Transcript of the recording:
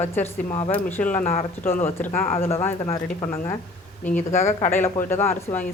பச்சரிசி மாவை மிஷினில் நான் அரைச்சிட்டு வந்து வச்சுருக்கேன். அதில் தான் இதை நான் ரெடி பண்ணேங்க. நீங்கள் இதுக்காக கடையில் போய்ட்டு தான் அரிசி வாங்கி.